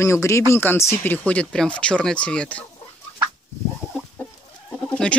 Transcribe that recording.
У него гребень, концы переходят прям в черный цвет. Но